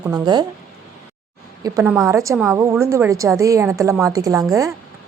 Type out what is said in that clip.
இப்போ நம்ம அரைச்ச மாவு உளுந்து வடித்த அதே ஏனத்தில் மாற்றிக்கலாங்க.